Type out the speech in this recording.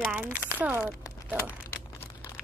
蓝色的。